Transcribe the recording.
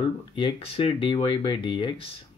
X dy by dx.